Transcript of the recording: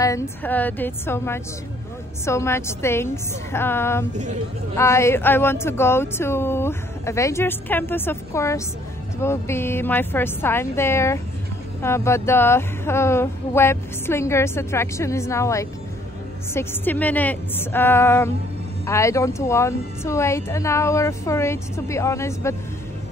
And did so much things. I want to go to Avengers Campus, of course. It will be my first time there. But the Web Slingers attraction is now like 60 minutes. I don't want to wait an hour for it, to be honest, but